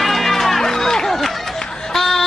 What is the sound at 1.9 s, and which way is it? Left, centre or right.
Fowl, centre.